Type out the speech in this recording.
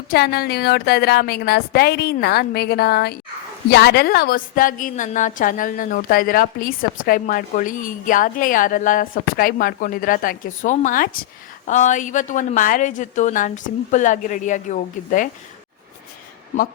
Channel ನೀವು ನೋಡ್ತಾ ಇದ್ದೀರಾ ಮೇಘನಾಸ್ ಡೈರಿ. ನಾನು ಮೇಘನಾ. ಯಾರೆಲ್ಲ ಹೊಸದಾಗಿ ನನ್ನ ಚಾನಲ್ನ ನೋಡ್ತಾ ಇದ್ದೀರಾ, ಪ್ಲೀಸ್ ಸಬ್ಸ್ಕ್ರೈಬ್ ಮಾಡ್ಕೊಳ್ಳಿ. ಈಗಾಗಲೇ ಯಾರೆಲ್ಲ ಸಬ್ಸ್ಕ್ರೈಬ್ ಮಾಡ್ಕೊಂಡಿದ್ದೀರಾ, thank you so much. ಇವತ್ತು ಒಂದು ಮ್ಯಾರೇಜ್ ಇತ್ತು. ನಾನು ಸಿಂಪಲ್ಲಾಗಿ ರೆಡಿಯಾಗಿ ಹೋಗಿದ್ದೆ.